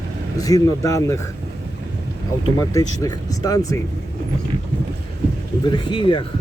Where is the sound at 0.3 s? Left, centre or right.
Centre.